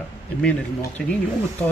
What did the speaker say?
من المواطنين. يقوم الطالب.